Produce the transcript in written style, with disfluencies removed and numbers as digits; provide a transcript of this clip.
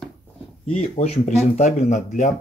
И очень презентабельно для